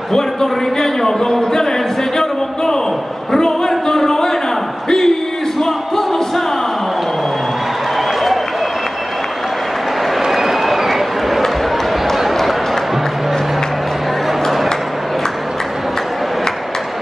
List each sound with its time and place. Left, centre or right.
0.1 s a man's voice: centre
2.1 s a sound: left
5.6 s music: centre
10.3 s run: centre